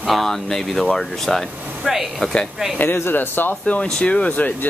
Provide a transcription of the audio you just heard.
On maybe the larger side. Right. Okay. Right. And is it a soft feeling shoe, or is it